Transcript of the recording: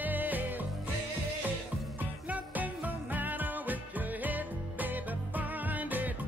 Nothing the matter with your head, baby, find it.